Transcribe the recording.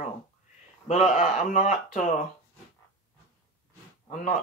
Wrong. But I'm not.